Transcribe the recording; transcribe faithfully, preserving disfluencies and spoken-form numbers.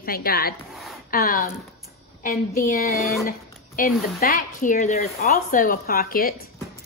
Thank God. Um, and then in the back here, there's also a pocket.